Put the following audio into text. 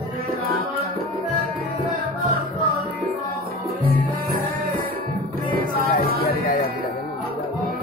ସେଇଟା ତିଆରି ଗାଇବା ପିଲା।